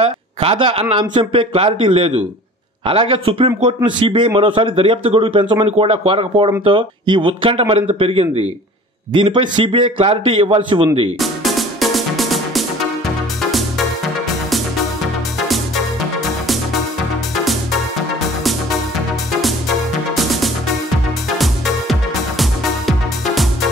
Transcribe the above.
కాదా అన్న అంశంపై క్లారిటీ లేదు. అలాగే సుప్రీంకోర్టును సిబిఐ మరోసారి దర్యాప్తు గడువు పెంచమని కూడా కోరకపోవడంతో ఈ ఉత్కంఠ మరింత పెరిగింది. దీనిపై సిబిఐ క్లారిటీ ఇవ్వాల్సి ఉంది.